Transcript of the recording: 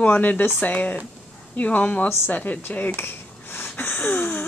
Wanted to say it. You almost said it, Jake.